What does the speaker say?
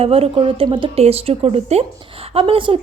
Flavour ಕೊಡುತ್ತೆ ಮತ್ತು taste ಕೊಡುತ್ತೆ. ಆಮೇಲೆ ಸ್ವಲ್ಪ.